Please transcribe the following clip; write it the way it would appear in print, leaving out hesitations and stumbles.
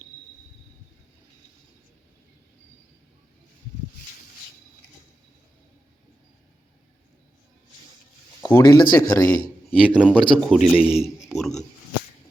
खोडीलच आहे खरं हे, एक नंबरचं खोडील आहे हे पोरगं.